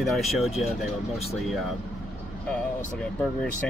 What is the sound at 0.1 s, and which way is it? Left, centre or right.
Speech, centre.